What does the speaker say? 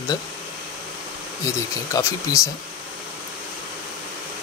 अंदर। ये देखें काफ़ी पीस हैं।